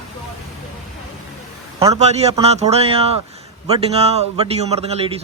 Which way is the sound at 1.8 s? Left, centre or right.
Centre.